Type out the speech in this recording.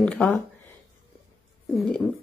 Có.